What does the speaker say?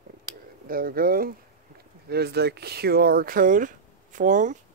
There we go. There's the QR code form.